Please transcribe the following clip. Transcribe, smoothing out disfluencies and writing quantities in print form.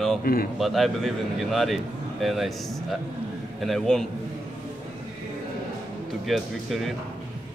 But I believe in Gennady, and I want to get victory.